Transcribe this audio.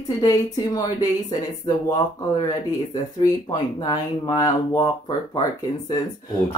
Today, 2 more days, and it's the walk already. It's a 3.9 mile walk for Parkinson's.